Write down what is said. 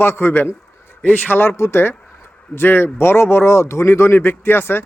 অবাক হইবেন, এই শালার পুতে যে বড় বড় ধনী ধনী ব্যক্তি আছে।